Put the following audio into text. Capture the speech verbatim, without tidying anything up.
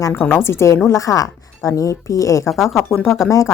งานของน้องซีเจนู่นละค่ะ ตอนนี้พี่เอกเขาก็ขอบคุณพ่อกับแม่ก่อน